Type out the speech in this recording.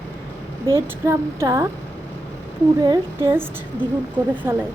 Bread ক্রামটা পুরের test দ্বিগুণ করে ফেলে।